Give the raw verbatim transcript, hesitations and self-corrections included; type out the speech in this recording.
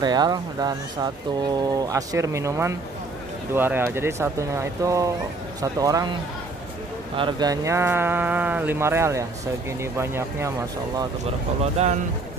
Real dan satu asir minuman dua real. Jadi satunya itu satu orang harganya lima real ya. Segini banyaknya, Masya Allah, tabarakallah. Dan